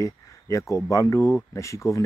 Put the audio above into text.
Jako bandu nešikovných.